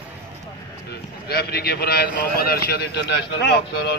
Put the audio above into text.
Referee के फ़राइज़ Mohammad Arshad international boxer और।